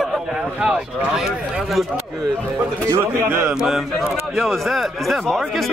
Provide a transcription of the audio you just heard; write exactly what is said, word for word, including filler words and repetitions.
You looking good, man. You looking good, man. Yo, is that is that Marcus?